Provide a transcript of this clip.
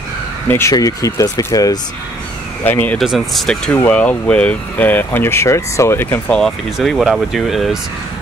Make sure you keep this because, I mean, it doesn't stick too well with on your shirt, so it can fall off easily. What I would do is